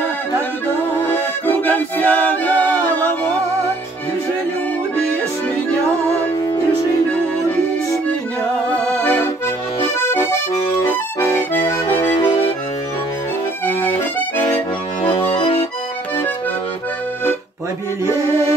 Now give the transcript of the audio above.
Тогда кругом вся голова, ты же любишь меня, ты же любишь меня. Побелели.